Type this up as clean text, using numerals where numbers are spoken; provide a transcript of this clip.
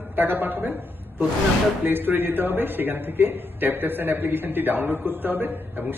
টাকা পাঠাবেন? প্রথমে আপনার প্লে স্টোরে যেতে হবে, সেখান থেকে ট্যাপট্যাপসেন্ড অ্যাপ্লিকেশনটি ডাউনলোড করতে হবে এবং